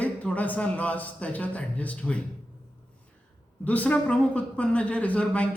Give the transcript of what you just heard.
थोडासा लॉस त्याच्यात ॲडजस्ट होईल. दुसरं प्रमुख उत्पन्न जे रिझर्व्ह बँक.